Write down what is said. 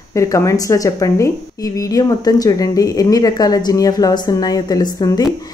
మీరు కమెంట్స్లో చెప్పండి. ఈ వీడియో మొత్తం చూడండి, ఎన్ని రకాల జినియా ఫ్లవర్స్ ఉన్నాయో తెలుస్తుంది.